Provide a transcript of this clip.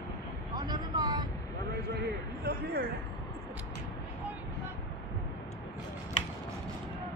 Oh, never mind. My right's right here. He's up here.